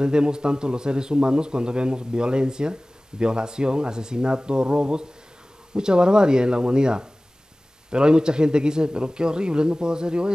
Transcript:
Sorprendemos tanto los seres humanos cuando vemos violencia, violación, asesinato, robos, mucha barbarie en la humanidad. Pero hay mucha gente que dice, pero qué horrible, no puedo hacer yo.